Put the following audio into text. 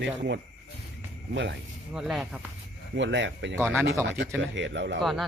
นี่งวดเมื่อไหร่ งวดแรกครับ งวดแรกเป็นยังไง ก่อนหน้านี้2 อาทิตย์ใช่ไหม หลังจากเกิดเหตุแล้วเรา ก่อนหน้า